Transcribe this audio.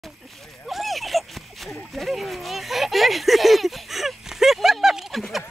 Ready?